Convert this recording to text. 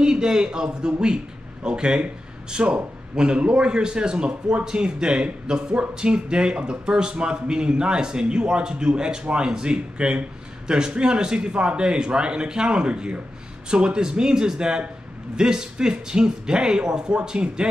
Day of the week, okay? So when the Lord here says on the 14th day, the 14th day of the first month, meaning Nisan, you are to do X, Y, and Z, okay? There's 365 days, right, in a calendar year. So what this means is that this 15th day or 14th day